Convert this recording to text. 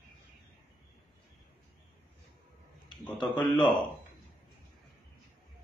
গতকাল্য।